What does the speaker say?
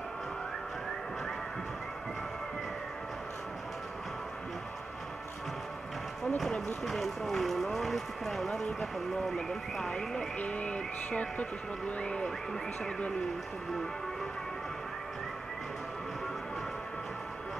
Quando te ne butti dentro uno, lui ti crea una riga col nome del file e sotto ci sono due, come fossero due link blu.